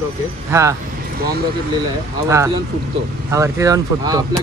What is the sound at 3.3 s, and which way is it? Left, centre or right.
Speech, centre.